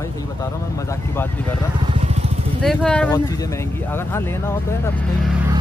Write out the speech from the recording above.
भाई सही बता रहा हूँ मैं, मजाक की बात नहीं कर रहा। देखो यार, बहुत चीज़ें महंगी। अगर हाँ लेना हो तो यार अपने।